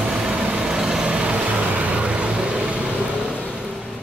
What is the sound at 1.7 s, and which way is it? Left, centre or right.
Vehicle, right.